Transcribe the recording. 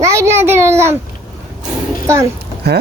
না না দিলে যাম। কোন? হ্যাঁ?